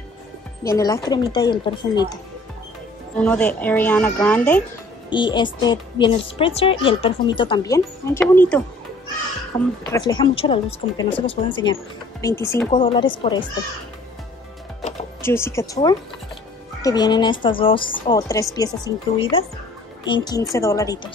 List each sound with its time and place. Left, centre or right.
0.7 s speech: centre
3.2 s a woman's voice: centre
5.1 s speech: centre
9.8 s speech: centre
14.8 s music: centre
16.8 s speech: centre